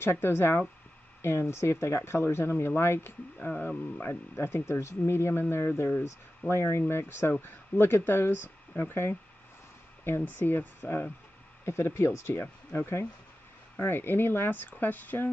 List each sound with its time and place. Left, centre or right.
0.0 s speech: left
3.3 s speech: left
4.1 s speech: left
6.5 s speech: left
11.6 s speech: left